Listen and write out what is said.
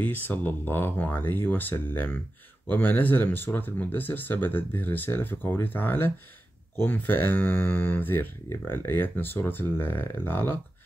صلى الله عليه وسلم. وما نزل من سورة المدثر ثبتت به الرسالة في قوله تعالى: قم فأنذر. يبقى الآيات من سورة العلق.